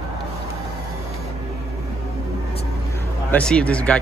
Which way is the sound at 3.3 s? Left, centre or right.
Centre.